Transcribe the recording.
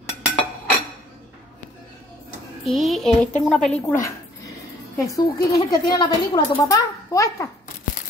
Y tengo una película. Jesús, ¿quién es el que tiene la película? ¿Tu papá? ¿Puesta?